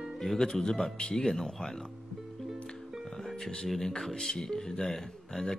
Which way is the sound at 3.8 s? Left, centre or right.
Centre.